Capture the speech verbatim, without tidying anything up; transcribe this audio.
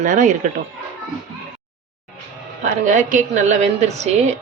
நேரம் இருக்கட்டும். பாருங்கள், கேக் நல்லா வெந்துருச்சு.